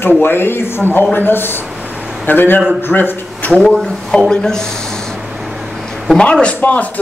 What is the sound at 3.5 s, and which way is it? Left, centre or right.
Speech, centre.